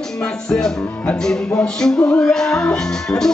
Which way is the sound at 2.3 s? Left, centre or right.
Centre.